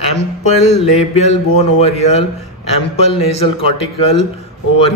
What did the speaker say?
Ample labial bone over here, ample nasal cortical over